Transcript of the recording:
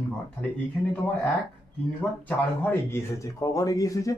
ঘর। তাহলে এইখানে তোমার 1 3 ঘর 4 ঘর এগিয়ে এসেছে। ক ঘর এগিয়ে এসেছে?